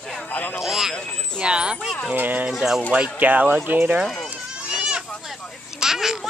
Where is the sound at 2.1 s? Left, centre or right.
Right.